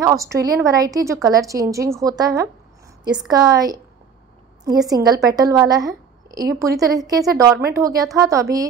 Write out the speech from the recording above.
Australian variety जो colour changing होता है, इसका ये सिंगल पेटल वाला है। ये पूरी तरीके से डॉर्मेंट हो गया था, तो अभी